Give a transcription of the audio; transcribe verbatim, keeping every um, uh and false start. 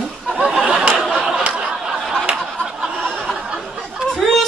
True.